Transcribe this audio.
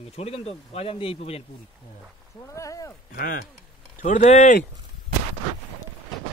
छोड़ दे तो आ जान दे यहीं पे वजन पूरी। हाँ छोड़ दे।